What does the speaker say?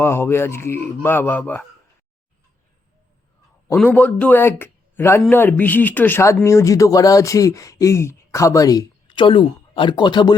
হবে আজকে। বাহ বাহ বাহ! অনবদ্য এক রান্নার বিশিষ্ট স্বাদ নিয়োজিত করা আছে এই খাবারে। চলো আর কথা বলে।